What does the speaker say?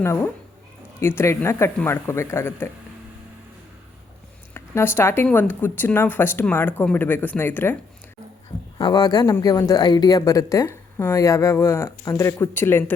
ನಾವು ಈ ಥ್ರೆಡ್ನ ಕಟ್ ಮಾಡ್ಕೋಬೇಕಾಗತ್ತೆ. ನಾವು ಸ್ಟಾರ್ಟಿಂಗ್ ಒಂದು ಕುಚ್ಚನ್ನ ಫಸ್ಟ್ ಮಾಡ್ಕೊಂಬಿಡಬೇಕು ಸ್ನೇಹಿತರೆ. ಆವಾಗ ನಮಗೆ ಒಂದು ಐಡಿಯಾ ಬರುತ್ತೆ, ಯಾವ್ಯಾವ ಅಂದರೆ ಕುಚ್ಚು ಲೆಂತ್.